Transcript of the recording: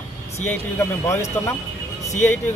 సిఐటియుగా మేము భావిస్తున్నాం. సిఐటి.